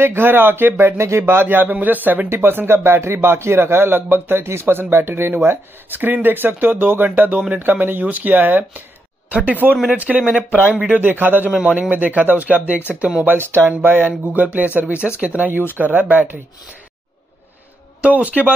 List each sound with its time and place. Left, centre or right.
0.0 s a man's voice: right
1.2 s a man's voice: right; by 10.9 s centre
10.9 s speech: right
18.0 s speech: right